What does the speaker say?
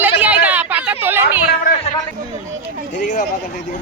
পাতা তোলেনি।